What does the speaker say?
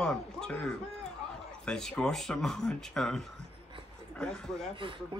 1, 2. They squashed Samoa Joe. Desperate effort from.